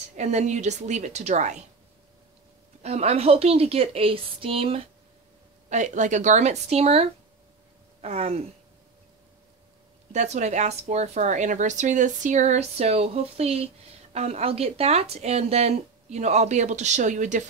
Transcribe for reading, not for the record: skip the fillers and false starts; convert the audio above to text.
And then you just leave it to dry. I'm hoping to get a steam, like a garment steamer. That's what I've asked for for our anniversary this year. So hopefully I'll get that, and then, you know, I'll be able to show you a different